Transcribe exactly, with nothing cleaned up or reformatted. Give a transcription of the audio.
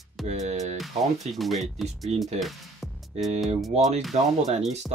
uh, configure this printer. Uh, one is download and install.